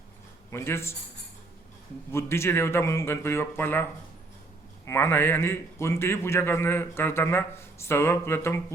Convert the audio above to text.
म्हणजेच बुद्धीचे देवता म्हणून गणपती बाप्पाला मान आहे आणि कोणतीही पूजा करताना सर्वप्रथम.